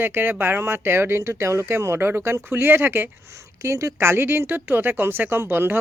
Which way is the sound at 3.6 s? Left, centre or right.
Right.